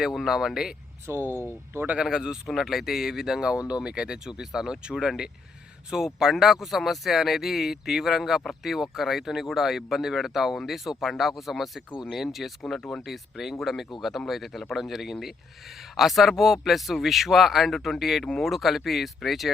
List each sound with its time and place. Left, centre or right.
0.0 s speech: centre
1.0 s speech: right
2.0 s speech: centre